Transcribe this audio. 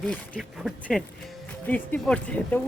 বৃষ্টি পড়ছে, বৃষ্টি পড়ছে। তো।